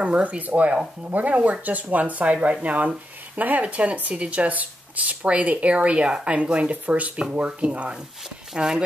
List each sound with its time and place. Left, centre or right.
0.0 s speech: right